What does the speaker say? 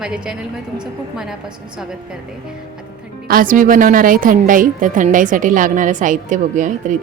माझ्या चॅनलमध्ये तुमचं खूप मनापासून स्वागत करते. आता थंडी, आज मी बनवणार आहे थंडाई. तर थंडाईसाठी लागणारं साहित्य बघूया. तर.